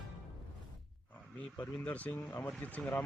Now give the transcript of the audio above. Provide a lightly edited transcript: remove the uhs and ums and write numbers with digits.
मी Parvinder Singh Amarjeet Singh Ram.